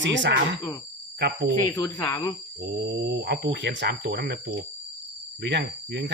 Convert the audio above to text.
43 ครับปู 403 โอ้เอาปูเขียนสามตัวน้ำในปู หรือยัง